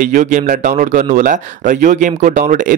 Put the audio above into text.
यो गेमलाई download गर्नु होला र यो गेमको डाउनलोड।